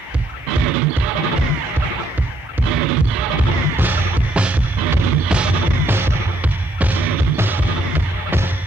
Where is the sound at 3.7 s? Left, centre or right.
Right.